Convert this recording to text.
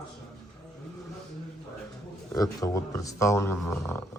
Это вот представлено.